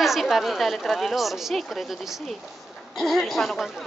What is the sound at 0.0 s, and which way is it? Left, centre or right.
A woman's voice, centre.